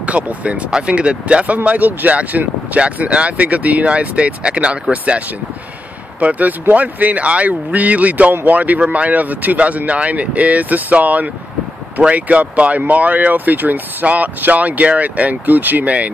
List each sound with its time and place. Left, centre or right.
0.0 s speech: right